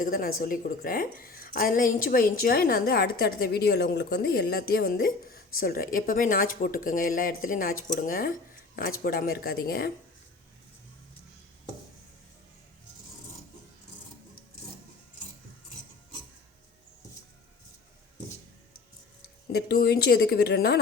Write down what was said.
தான் நான் சொல்லி கொடுக்குறேன். அதனால் இன்ச்சு பை இன்ச்சாக நான் வந்து அடுத்தடுத்த வீடியோவில் உங்களுக்கு வந்து எல்லாத்தையும் வந்து சொல்கிறேன். எப்போவுமே நாச் போட்டுக்கோங்க, எல்லா இடத்துலையும் நாச் போடுங்க, நாச் போடாமல் இருக்காதீங்க. இந்த 2 இன்ச் எதுக்கு விடுறேன்னா,